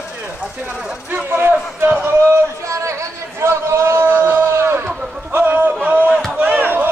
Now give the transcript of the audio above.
Всі вперед, давай! Давай!